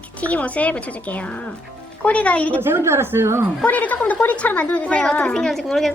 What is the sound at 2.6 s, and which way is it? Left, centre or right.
Speech, right.